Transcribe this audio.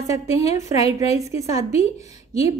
सकते हैं, fried rice के साथ भी ये।